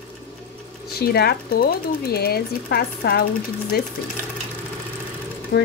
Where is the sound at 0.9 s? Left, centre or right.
Left.